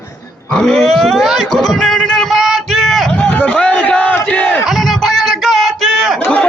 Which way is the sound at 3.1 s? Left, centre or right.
Centre.